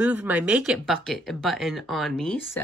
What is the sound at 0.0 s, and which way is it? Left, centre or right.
Speech, centre.